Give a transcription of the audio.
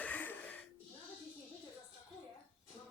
Nawet jeśli życie zaskakuje,